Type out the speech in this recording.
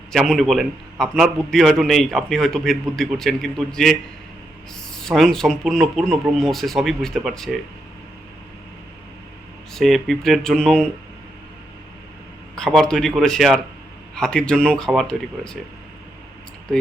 যেমনই বলেন, আপনার বুদ্ধি হয়তো নেই, আপনি হয়তো ভেদ বুদ্ধি করছেন, কিন্তু যে স্বয়ং সম্পূর্ণ পূর্ণ ব্রহ্ম সে সবই বুঝতে পারছে। সে পিঁপড়ের জন্যও খাবার তৈরি করেছে আর হাতির জন্যও খাবার তৈরি করেছে। তো।